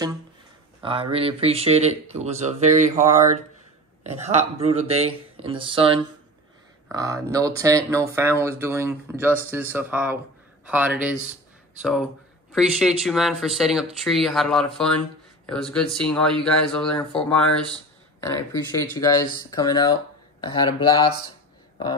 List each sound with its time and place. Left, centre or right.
0.7 s speech: centre